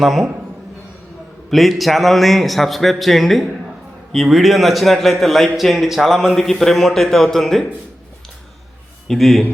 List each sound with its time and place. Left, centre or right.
0.0 s a man's voice: centre
1.5 s a man's voice: centre
9.0 s a man's voice: centre